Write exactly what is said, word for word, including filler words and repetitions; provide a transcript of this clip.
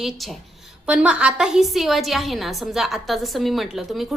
इच्छा आहे. पण मग आता ही सेवा जी आहे ना, समजा आता जसं मी म्हटलं, तुम्ही.